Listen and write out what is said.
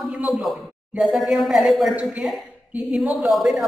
Haemoglobin, जैसा कि हम पहले पढ़ चुके हैं कि हीमोग्लोबिन।